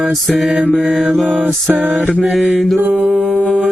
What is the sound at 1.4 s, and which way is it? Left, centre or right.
Music, right.